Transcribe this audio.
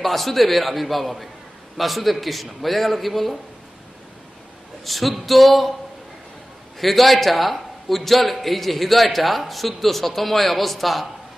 বাসুদেবের আবির্ভাব হবে, বাসুদেব কৃষ্ণ। বোঝা গেল কি বললো? শুদ্ধ হৃদয়টা উজ্জ্বল, এই যে হৃদয়টা শুদ্ধ শতময় অবস্থা।